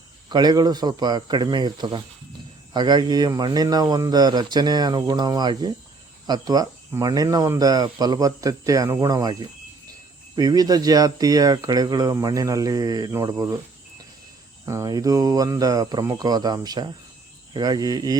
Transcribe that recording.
ಕಳೆಗಳು ಸ್ವಲ್ಪ ಕಡಿಮೆ ಇರ್ತದೆ. ಹಾಗಾಗಿ ಮಣ್ಣಿನ ಒಂದು ರಚನೆ ಅನುಗುಣವಾಗಿ ಅಥವಾ ಮಣ್ಣಿನ ಒಂದು ಫಲವತ್ತತೆ ಅನುಗುಣವಾಗಿ ವಿವಿಧ ಜಾತಿಯ ಕಳೆಗಳು ಮಣ್ಣಿನಲ್ಲಿ ನೋಡ್ಬೋದು. ಇದು ಒಂದು ಪ್ರಮುಖವಾದ ಅಂಶ. ಹಾಗಾಗಿ ಈ.